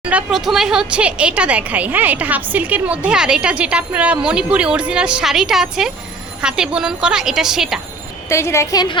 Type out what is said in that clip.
আমরা প্রথমে হচ্ছে এটা দেখাই। হ্যাঁ, এটা হাফ সিল্কের মধ্যে, আর এটা যেটা আপনারা মণিপুরি অরিজিনাল শাড়িটা আছে হাতে বুনন করা, এটা সেটা। তো এই যে দেখেন।